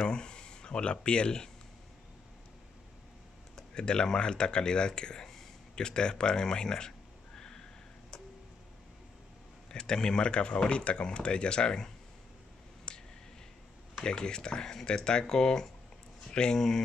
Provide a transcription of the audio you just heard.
O la piel es de la más alta calidad que ustedes puedan imaginar. Esta es mi marca favorita, como ustedes ya saben. Y aquí está este taco. En